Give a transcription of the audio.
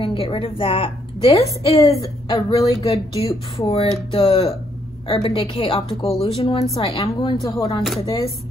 And get rid of that. This is a really good dupe for the Urban Decay Optical Illusion one, so I am going to hold on to this.